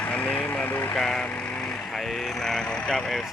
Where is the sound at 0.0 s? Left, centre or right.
Left.